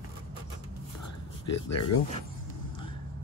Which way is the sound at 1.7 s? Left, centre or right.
Left.